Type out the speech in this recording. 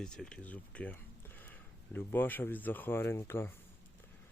Дивіться, які зубки. Любаша від Захаренка.